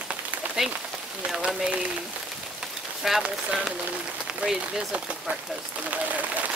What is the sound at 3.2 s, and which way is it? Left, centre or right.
Speech, centre.